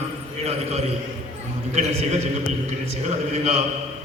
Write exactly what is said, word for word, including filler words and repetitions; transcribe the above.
క్రీడాధికారి వెంకటనరసయ్య గారు, జంగపల్లి వెంకటనరసయ్య గారు, అదేవిధంగా.